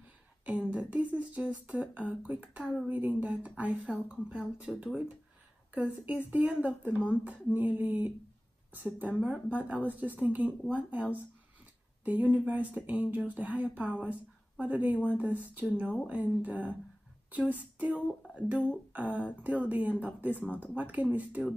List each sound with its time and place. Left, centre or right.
0.5 s speech: centre
18.9 s speech: centre